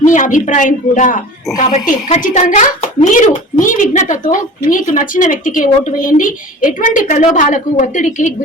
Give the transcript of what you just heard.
మీ అభిప్రాయం కూడా. కాబట్టి ఖచ్చితంగా మీరు మీ విఘ్నతతో మీకు నచ్చిన వ్యక్తికే ఓటు వేయండి. ఎటువంటి ప్రలోభాలకు, ఒత్తిడికి.